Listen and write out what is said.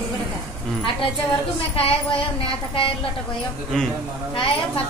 అటు వచ్చే వరకు మేము కాయ పోయాం, నేత కాయలు అట్ట పోయాం. కాయ.